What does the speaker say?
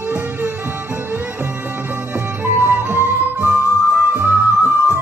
(no speech)